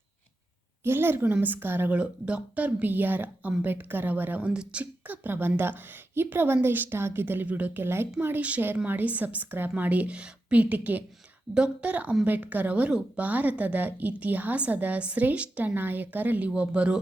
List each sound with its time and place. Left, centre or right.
0.9 s a woman's voice: right